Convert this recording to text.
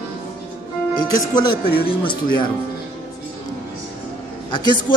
¿En qué escuela de periodismo estudiaron? ¿A qué escuela?